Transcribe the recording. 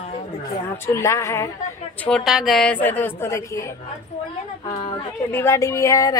देखिए यहाँ चूल्हा है, छोटा गैस है दोस्तों। देखिए देखिए डिब्बा डिब्बी है।